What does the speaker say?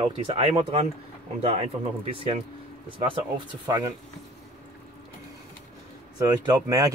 Auch diese Eimer dran, um da einfach noch ein bisschen das Wasser aufzufangen. So, ich glaube, mehr